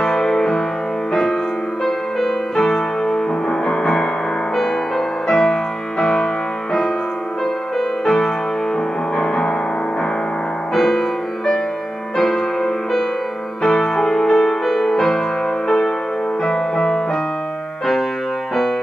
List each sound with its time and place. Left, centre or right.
0.0 s music: centre
1.9 s music: centre
8.0 s music: centre
10.7 s music: centre
16.4 s music: centre